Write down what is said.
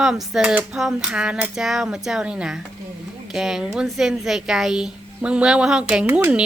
ร้อมเสิร์ฟพร้อมทานนะเจ้า เมื่อเจ๊านี่นะ แก๋งวุ้นเส้นใส่ไก่ เมืองๆ ว่าฮ้องแก๋งงุ่นนี่